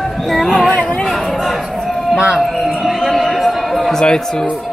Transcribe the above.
Ma. Zaicu.